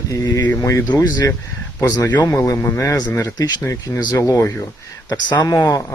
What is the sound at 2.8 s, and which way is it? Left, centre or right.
Speech, left.